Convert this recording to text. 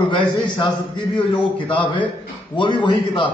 वैसे ही सियासत की भी जो किताब है वो भी वही किताब।